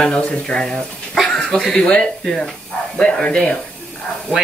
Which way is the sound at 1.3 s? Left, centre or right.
Centre.